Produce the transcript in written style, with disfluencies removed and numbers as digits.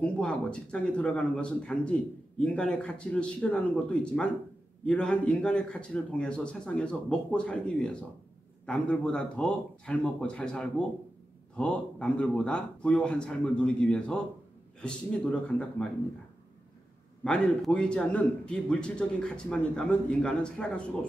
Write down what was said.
공부하고 직장에 들어가는 것은 단지 인간의 가치를 실현하는 것도 있지만 이러한 인간의 가치를 통해서 세상에서 먹고 살기 위해서 남들보다 더 잘 먹고 잘 살고 더 남들보다 부요한 삶을 누리기 위해서 열심히 노력한다 그 말입니다. 만일 보이지 않는 비물질적인 가치만 있다면 인간은 살아갈 수가 없습니다.